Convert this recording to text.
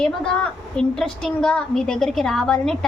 ప్రేమగా, ఇంట్రెస్టింగ్గా మీ దగ్గరికి రావాలని.